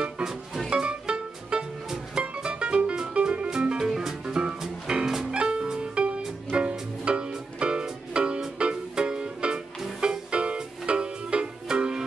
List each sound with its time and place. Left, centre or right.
0.7 s music: right